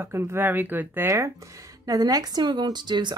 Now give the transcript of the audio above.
Looking very good there. Now the next thing we're going to do, so